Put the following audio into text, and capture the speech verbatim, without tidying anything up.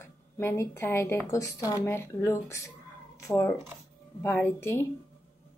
Many times the customer looks for variety.